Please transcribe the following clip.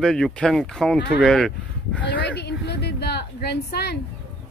That you can count well. Already included the grandson.